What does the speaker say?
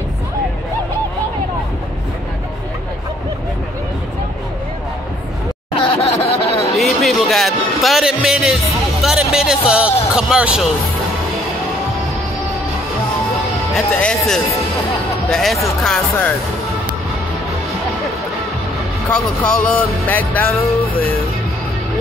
These people got 30 minutes of commercials at the Essence concert. Coca-Cola, McDonald's, and